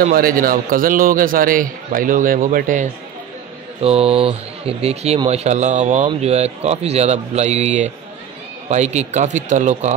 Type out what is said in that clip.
हमारे जनाब कज़न लोग हैं, सारे भाई लोग हैं, वो बैठे हैं। तो ये देखिए माशाल्लाह आवाम जो है काफ़ी ज़्यादा बुलाई हुई है, भाई के काफ़ी ताल्लुकात।